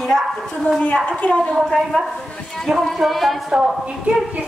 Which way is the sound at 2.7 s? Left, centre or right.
Centre.